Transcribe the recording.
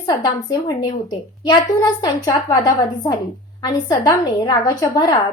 सद्दामचे म्हणणे होते. यातूनच त्यांच्यात वादावादी झाली आणि सद्दामने रागाच्या भरात.